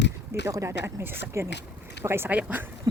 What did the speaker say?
Dito ako dadaan, may sasakyan eh. Baka isakay ako.